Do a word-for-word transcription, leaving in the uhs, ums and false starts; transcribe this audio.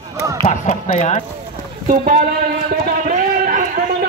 Pasok na yan. Tubaloy to Gabriel. Ang